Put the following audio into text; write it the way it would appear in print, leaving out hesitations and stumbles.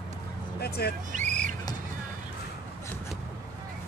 That's it.